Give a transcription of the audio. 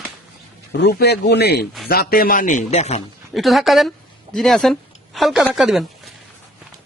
রূপে গুণে জাতে মানে দেখান। একটু ধাক্কা দেন, যিনি আছেন হালকা ধাক্কা দিবেন।